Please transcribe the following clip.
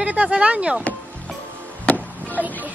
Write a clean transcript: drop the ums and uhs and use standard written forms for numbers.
Que te hace daño.